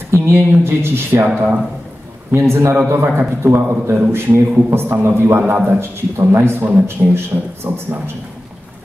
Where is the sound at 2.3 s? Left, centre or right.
Right.